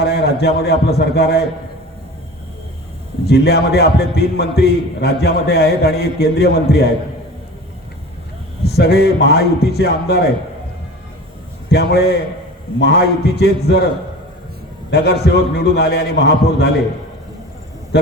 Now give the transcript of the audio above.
आहे, राज्यामध्ये आपलं सरकार आहे, जिल्ह्यामध्ये आपले तीन मंत्री राज्यामध्ये आहेत आणि एक केंद्रीय मंत्री आहेत. सगळे महायुतीचे आमदार आहेत. त्यामुळे महायुतीचेच जर नगरसेवक निवडून आले आणि महापौर झाले. तर.